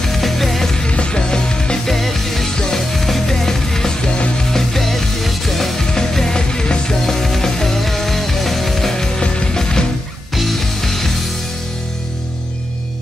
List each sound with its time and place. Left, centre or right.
0.0 s music: centre
0.8 s music: left
1.9 s music: centre
2.4 s music: left
2.9 s music: centre
5.8 s music: centre
7.1 s music: centre
8.9 s music: left
9.2 s music: left
10.3 s music: centre